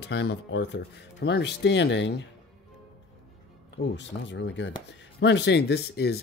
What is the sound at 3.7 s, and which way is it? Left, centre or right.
Speech, left.